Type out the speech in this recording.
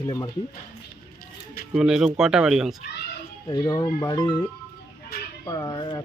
ছিলাম আর কি। মানে এরকম কটা বাড়ি ভাঙছে? এইরকম বাড়ি।